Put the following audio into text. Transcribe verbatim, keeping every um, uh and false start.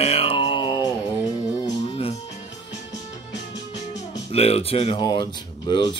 Little tin horns, little.